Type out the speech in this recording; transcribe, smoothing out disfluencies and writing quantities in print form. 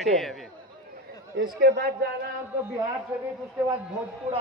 इसके बाद जाना है हमको बिहार शरीफ, उसके बाद भोजपुर।